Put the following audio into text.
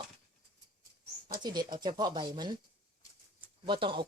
เฮาสิเด็ดเอาเฉพาะใบมัน บ่ต้องเอา